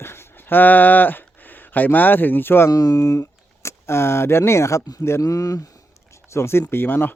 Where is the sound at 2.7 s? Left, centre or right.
Left.